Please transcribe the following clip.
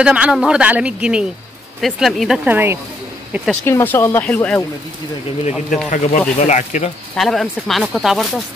ده معانا النهارده على 100 جنيه. تسلم إيدك. تمام. التشكيل ما شاء الله حلو قوي. دي كده جميلة جدا، حاجة برضو دلع كده. تعالى بقى امسك معانا القطعة برضه.